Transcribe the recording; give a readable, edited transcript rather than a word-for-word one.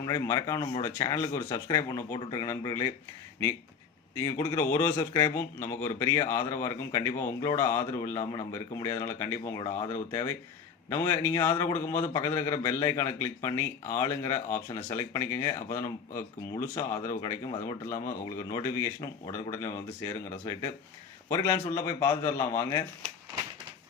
முன்னாடி மறக்காம நம்மளோட சேனலுக்கு ஒரு சப்ஸ்கிரைப் பண்ண போட்டுட்ருக்க நண்பர்களே. நீங்கள் கொடுக்குற ஒரு ஒரு சப்ஸ்கிரைபும் நமக்கு ஒரு பெரிய ஆதரவாக இருக்கும். கண்டிப்பாக உங்களோட ஆதரவு இல்லாமல் நம்ம இருக்க முடியாதனால கண்டிப்பாக உங்களோட ஆதரவு தேவை. நீங்கள் ஆதரவு கொடுக்கும்போது பக்கத்தில் இருக்கிற பெல் ஐக்கானை கிளிக் பண்ணி ஆளுங்கிற ஆப்ஷனை செலக்ட் பண்ணிக்கோங்க. அப்போ தான் நமக்கு முழுசாக ஆதரவு கிடைக்கும். அது மட்டும் இல்லாமல் உங்களுக்கு நோட்டிஃபிகேஷனும் உடனுக்குடனே வந்து சேருங்கிற சொல்லிட்டு ஒரு கிளான்ஸ் உள்ளே போய் பார்த்துட்டு வரலாம் வாங்க.